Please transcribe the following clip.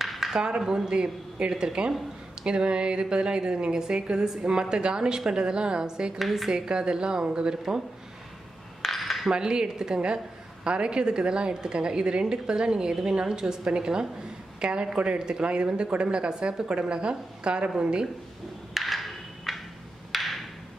கார பூந்தி எடுத்திருக்கேன். இது பதிலாக இது நீங்கள் சேர்க்குறது, மற்ற கார்னிஷ் பண்ணுறதெல்லாம் சேர்க்குறது சேர்க்காதெல்லாம் உங்கள் விருப்பம். மல்லி எடுத்துக்கோங்க, அரைக்கிறதுக்கு இதெல்லாம் எடுத்துக்கோங்க. இது ரெண்டுக்கு பதிலாக நீங்கள் எது வேணாலும் சூஸ் பண்ணிக்கலாம். கேரட் கூட எடுத்துக்கலாம். இது வந்து குடமிளகா, சிவப்பு குடமிளகா, கார பூந்தி.